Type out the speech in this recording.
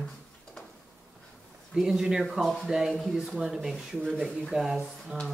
The engineer called today, and he just wanted to make sure that you guys,